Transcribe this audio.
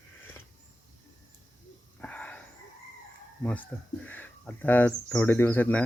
मस्त. आता थोडे दिवस आहेत ना.